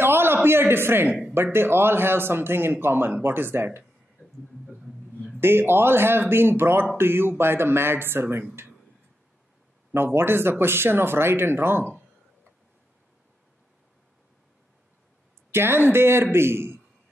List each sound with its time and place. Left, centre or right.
0.0 s a sound: right
1.3 s a man's voice: right
4.6 s a sound: centre
5.4 s a man's voice: right
9.9 s a man's voice: right
15.5 s a man's voice: right